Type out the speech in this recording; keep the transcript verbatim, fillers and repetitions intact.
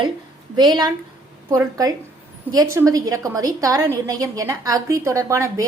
வேளாண் பொருட்கள் ஏற்றுமதி, இறக்குமதி, தர நிர்ணயம் என அக்ரி தொடர்பான.